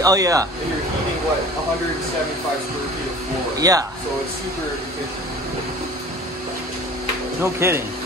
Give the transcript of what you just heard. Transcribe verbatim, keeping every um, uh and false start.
Oh yeah. And you're heating what, a hundred seventy-five square feet of floor. Yeah. So it's super efficient. No kidding.